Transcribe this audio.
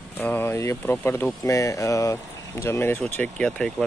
ये प्रॉपर धूप में जब मैंने इसको चेक किया था एक बार।